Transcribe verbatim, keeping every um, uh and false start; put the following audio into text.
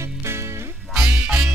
(no speech)